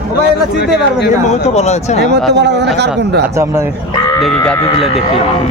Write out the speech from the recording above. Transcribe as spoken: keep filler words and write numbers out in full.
ভাই, এগুলো চিনতেই পারবেন না। এই মুহূর্তে বলা যাচ্ছে না। এই মুহূর্তে বলা যাচ্ছে না কার কোনটা। আচ্ছা, আমরা দেখি গাভিগুলো দেখি।